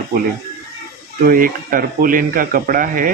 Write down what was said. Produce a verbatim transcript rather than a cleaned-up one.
टरपोलिन। तो एक टरपोलिन का कपड़ा है।